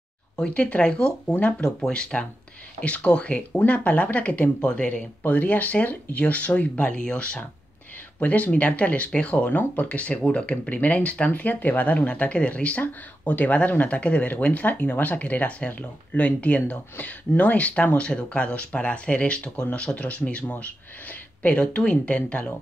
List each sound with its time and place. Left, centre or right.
0.4 s speech: left
5.2 s speech: left; by 7.4 s centre
8.2 s speech: left